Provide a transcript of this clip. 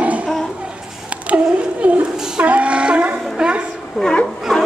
That's cool.